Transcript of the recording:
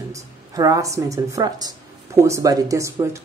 Harassment and threats posed by the desperate.